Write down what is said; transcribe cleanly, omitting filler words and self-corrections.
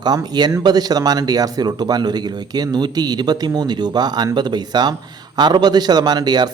80% DRC ഒട്ടുപാലിന് ഒരു കിലോയ്ക്ക് 123 രൂപ 50 പൈസ. 60% DRC.